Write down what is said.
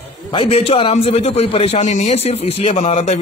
भाई बेचो, आराम से बेचो, कोई परेशानी नहीं है, सिर्फ इसलिए बना रहा था।